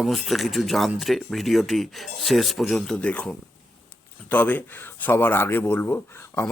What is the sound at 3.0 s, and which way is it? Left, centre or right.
Speech, centre.